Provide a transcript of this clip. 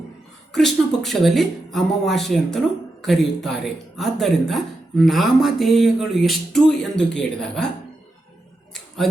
ಕೃಷ್ಣ ಪಕ್ಷದಲ್ಲಿ ಅಮಾವಾಸ್ಯೆ ಅಂತಲೂ ಕರೆಯುತ್ತಾರೆ. ಆದ್ದರಿಂದ ನಾಮಧೇಯಗಳು ಎಷ್ಟು ಎಂದು ಕೇಳಿದಾಗ.